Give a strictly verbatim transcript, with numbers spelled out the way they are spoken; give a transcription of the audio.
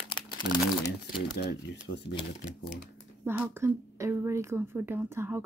The new insert that you're supposed to be looking for. But how come everybody going for downtown? How